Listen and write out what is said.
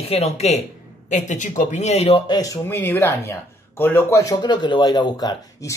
Dijeron que este chico Piñeiro es un mini Braña, con lo cual yo creo que lo va a ir a buscar. Y